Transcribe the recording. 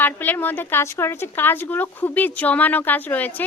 পার্পেলের মধ্যে কাজ করা রয়েছে, কাজগুলো খুবই জমানো কাজ রয়েছে।